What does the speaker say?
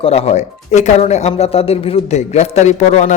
করা হয়। এ কারণে আমরা তাদের বিরুদ্ধে গ্রেফতারি পরোয়ানা।